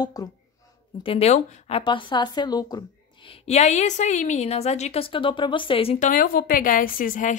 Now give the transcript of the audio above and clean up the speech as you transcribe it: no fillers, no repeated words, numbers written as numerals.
Lucro, entendeu? Vai passar a ser lucro. E aí, isso aí, meninas, as dicas que eu dou pra vocês. Então, eu vou pegar esses restos.